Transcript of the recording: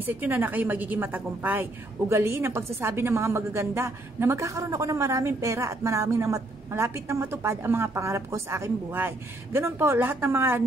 Mindset nyo na na kayo magiging matagumpay. Ugaliin ang pagsasabi ng mga magaganda na magkakaroon ako ng maraming pera at maraming na malapit nang matupad ang mga pangarap ko sa aking buhay. Ganun po, lahat ng mga